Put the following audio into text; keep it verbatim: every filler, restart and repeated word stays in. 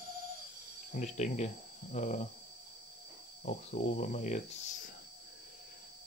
Und ich denke, äh, auch so, wenn man jetzt